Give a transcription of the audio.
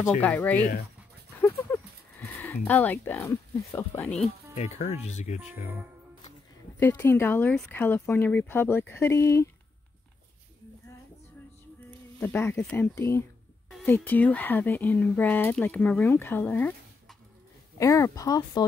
Guy, right? Yeah. I like them. They're so funny. Yeah, Courage is a good show. $15 California Republic hoodie. The back is empty. They do have it in red, like a maroon color. Aeropostale.